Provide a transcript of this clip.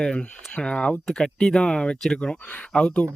அவுத்து கட்டி தான் வச்சுருக்கிறோம். அவுத்து விட்டு.